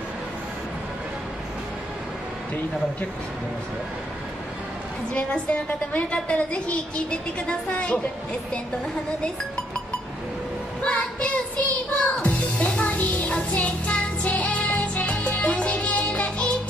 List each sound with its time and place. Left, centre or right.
5.1 s a woman's voice: left
10.8 s music: left